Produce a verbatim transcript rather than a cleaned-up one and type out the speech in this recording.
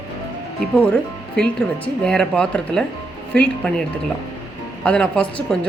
இப்போ ஒரு ஃபில்ட்ரு வச்சு வேறு பாத்திரத்தில் ஃபில்ட்ரு பண்ணி எடுத்துக்கலாம். அதை நான் ஃபஸ்ட்டு கொஞ்சம்.